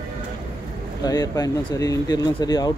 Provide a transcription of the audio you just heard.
Tyre பாயிண்ட்டும் சரி, இன்டீரியலும் சரி, அவுட்.